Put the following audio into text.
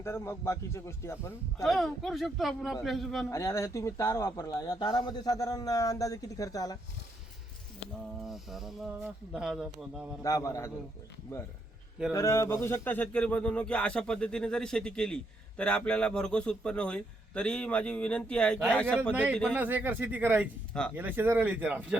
तर मग बाकीच्या गोष्टी आपण करायच्या. करू शकतो आपण आपल्या हिशोबानं. आणि आता हे तुम्ही तार वापरला, या तारामध्ये साधारण अंदाजे किती खर्च आला? याला ताराला 10,000, 10-12. 10-12 हजार रुपये. बरं, तर बघू शकता शेतकरी बंधूंनो की अशा पद्धतीने जरी शेती केली तर आपल्याला भरघोस उत्पन्न होईल. तरी माझी विनंती आहे की अशा काही गरज नाही, पद्धतीने 50 एकर शेती करायची. याला शेजाऱ्याला विचार आमच्या.